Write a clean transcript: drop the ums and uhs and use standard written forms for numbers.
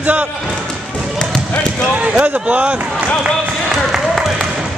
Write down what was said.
Up. There you go. There's a block. Now, Wells, your turn. Throw away.